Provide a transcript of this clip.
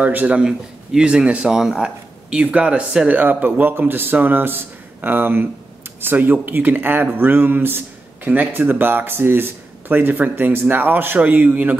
That I'm using this on. You've got to set it up, but welcome to Sonos. So you can add rooms, connect to the boxes, play different things. Now I'll show you, you know,